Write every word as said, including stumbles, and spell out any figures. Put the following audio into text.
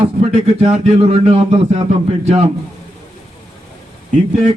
Cosmetic ఛార్జీలు రెండు వందల శాతం పెంచాం. ఇంతే.